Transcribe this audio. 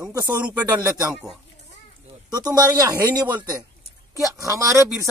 उनको 100 रुपये दंड लेते हमको, तो तुम्हारे यहाँ है ही नहीं बोलते कि हमारे बिरसा।